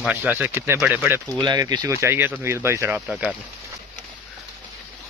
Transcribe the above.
माशाल्लाह से कितने बड़े बड़े फूल हैं। अगर किसी को चाहिए तो नवीद भाई से राब्ता कर लें।